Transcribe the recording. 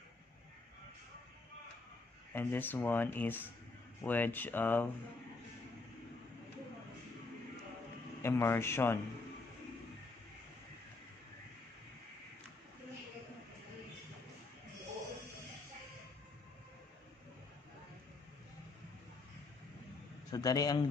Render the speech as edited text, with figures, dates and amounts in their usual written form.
And this one is wedge of immersion. So dari ang